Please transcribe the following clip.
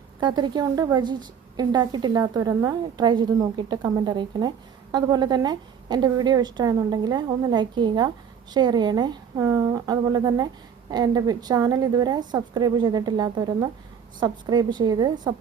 കത്തിരിക്ക കൊണ്ട് ബജി ഉണ്ടാക്കിയിട്ടില്ലാത്തവരൊന്ന് ട്രൈ ചെയ്ത് നോക്കിയിട്ട് കമൻറ്റ് അറിയിക്കണേ. അതുപോലെ തന്നെ എന്റെ വീഡിയോ ഇഷ്ടമായെന്നുണ്ടെങ്കിൽ ഒന്ന് ലൈക്ക് ചെയ്യുക, ഷെയർ ചെയ്യണേ. അതുപോലെ തന്നെ എന്റെ ചാനൽ ഇതുവരെ സബ്സ്ക്രൈബ് ചെയ്തിട്ടില്ലാത്തവരൊന്ന് സബ്സ്ക്രൈബ് ചെയ്ത്.